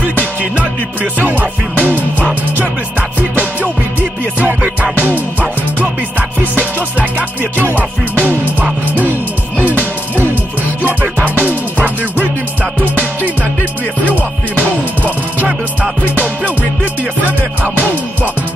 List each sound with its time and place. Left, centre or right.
1.2 s music: right
5.0 s music: right
10.8 s music: right